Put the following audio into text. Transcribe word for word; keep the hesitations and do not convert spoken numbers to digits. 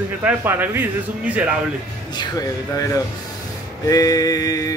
Jeta de paraguas, ese es un miserable. Hijo de puta, pero... Eh...